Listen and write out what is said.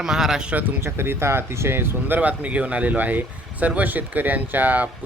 महाराष्ट्र, तुमच्याकरिता अतिशय सुंदर बातमी घेऊन आलेलो आहे. सर्व शेतकऱ्यांच्या.